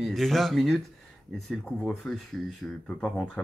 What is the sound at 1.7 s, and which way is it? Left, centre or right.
Speech, centre.